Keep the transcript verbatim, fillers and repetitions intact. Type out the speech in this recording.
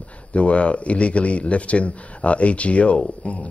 they were illegally lifting uh, A G O. Mm-hmm.